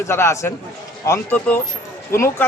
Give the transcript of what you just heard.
যারা আছেন, অন্তত কোনো।